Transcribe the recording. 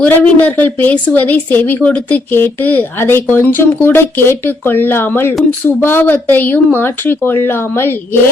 உறவினர்கள் பேசுவதை செவி கொடுத்து கேட்டு அதை கொஞ்சம் கூட கேட்டு கொள்ளாமல் உன் சுபாவத்தையும் மாற்றிக்கொள்ளாமல்.